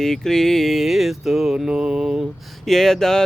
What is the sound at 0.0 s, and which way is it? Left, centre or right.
Music, centre.